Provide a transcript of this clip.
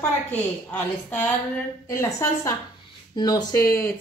Para que al estar en la salsa no se